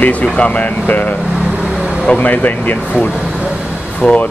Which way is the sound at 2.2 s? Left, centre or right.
Left.